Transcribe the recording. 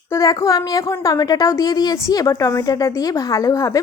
তো দেখো আমি এখন টমেটোটাও দিয়ে দিয়েছি। এবার টমেটোটা দিয়ে ভালোভাবে